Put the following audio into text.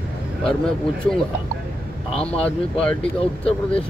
पर मैं पूछूंगा, आम आदमी पार्टी का उत्तर प्रदेश।